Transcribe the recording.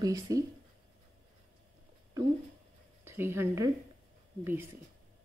BC to 300 BC.